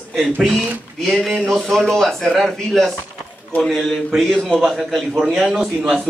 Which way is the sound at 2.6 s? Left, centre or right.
Centre.